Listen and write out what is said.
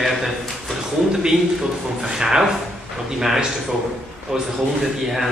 Werden von der Kundenbindung oder vom Verkauf. Und die meisten von unseren Kunden, die haben